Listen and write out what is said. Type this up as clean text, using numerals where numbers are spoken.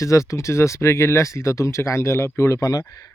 जर तुमचे जर स्प्रे गेलेले असतील तर तुमच्या कांद्याला पिवळेपणा.